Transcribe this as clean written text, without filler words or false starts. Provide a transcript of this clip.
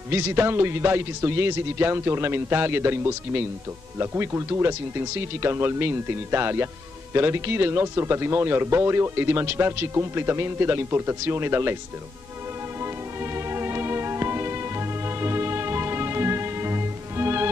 Visitando i vivai pistoiesi di piante ornamentali e da rimboschimento, la cui cultura si intensifica annualmente in Italia, per arricchire il nostro patrimonio arboreo ed emanciparci completamente dall'importazione dall'estero.